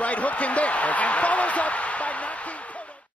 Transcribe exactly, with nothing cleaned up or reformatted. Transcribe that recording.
Right hook in there and follows up by knocking Cotto.